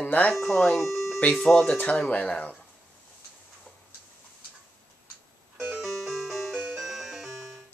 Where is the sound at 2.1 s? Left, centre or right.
Left.